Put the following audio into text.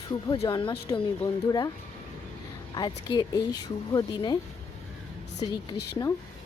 শুভ জন্মাষ্টমী বন্ধুরা। আজকের এই শুভ দিনে শ্রীকৃষ্ণ।